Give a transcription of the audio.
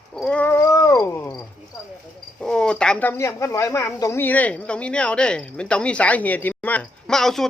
โอ้ โอ้ ตามธรรมเนียมคันลอยมา มันต้องมีเด้ มันต้องมีแนวเด้ มันต้องมีสาเหตุที่มา มาเอาชุด